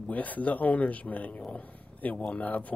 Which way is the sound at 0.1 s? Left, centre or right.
Left.